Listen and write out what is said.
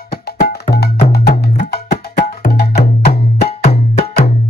(no speech)